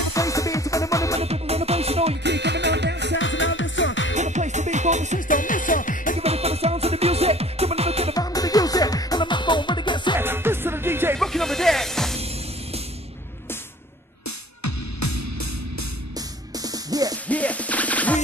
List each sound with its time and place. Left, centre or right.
0.1 s music: centre
1.2 s music: right
2.2 s music: right
3.2 s music: left
4.1 s music: right
5.3 s music: left
6.1 s music: right
8.1 s music: centre
10.1 s music: centre
11.1 s music: centre
16.2 s music: centre
17.3 s music: centre